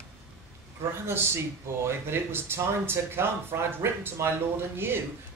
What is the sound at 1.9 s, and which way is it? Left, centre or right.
Speech, right.